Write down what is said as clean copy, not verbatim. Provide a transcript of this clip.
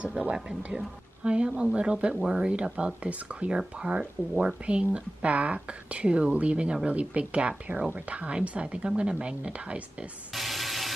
Of the weapon too. I am a little bit worried about this clear part warping back to leaving a really big gap here over time, so I think I'm going to magnetize this.